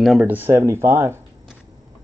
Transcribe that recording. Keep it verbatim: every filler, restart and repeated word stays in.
Numbered to seventy-five.